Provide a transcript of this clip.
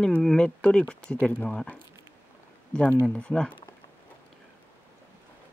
にめっとりくっついてるのが残念ですな。